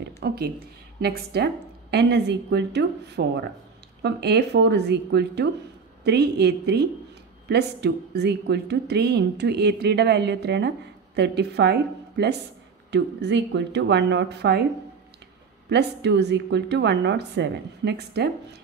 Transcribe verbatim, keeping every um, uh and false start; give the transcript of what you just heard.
Okay next n is equal to four അപ്പം A four is equal to three A three plus two is equal to three into A ത്രീയുടെ value എത്രയാണ് thirty five plus two is equal to one nought five plus two is equal to one nought seven next.